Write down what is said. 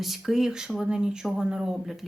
Близьких, що вони нічого не роблять.